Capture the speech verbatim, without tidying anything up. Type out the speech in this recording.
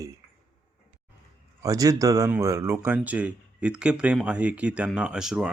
अजितदादांवर लोकांचे इतके प्रेम आहे की त्यांना अश्रू.